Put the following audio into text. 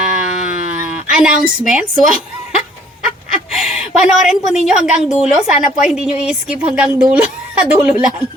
announcements. Wow. Panoorin po ninyo hanggang dulo. Sana po hindi nyo i-skip hanggang dulo. Dulo lang.